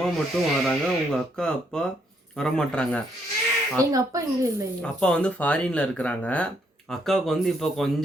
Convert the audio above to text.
அம்மா மட்டும் வராங்க, உங்கள் அக்கா அப்பா வரமாட்றாங்க. எங்க அப்பா இங்க இல்லையே. அப்பா வந்து ஃபாரின்ல இருக்கிறாங்க. அக்காவுக்கு வந்து இப்போ கொஞ்சம்.